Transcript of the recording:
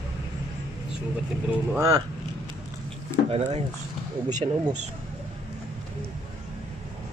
Sugat ni Bruno ah. Ano ayos. Ubos yan, ubos.